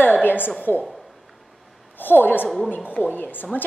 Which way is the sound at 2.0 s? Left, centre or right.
Left.